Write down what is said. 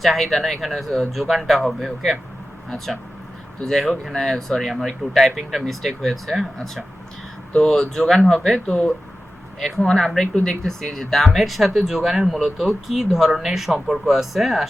চাহিদা না, এখানে যোগানটা হবে। ওকে, আচ্ছা, তো যাই হোক, এখানে সরি আমার একটু টাইপিংটা মিস্টেক হয়েছে। আচ্ছা, তো যোগান হবে। তো এখন আমরা একটু দেখতেছি যে দামের সাথে যোগানের মূলত কি ধরনের সম্পর্ক আছে।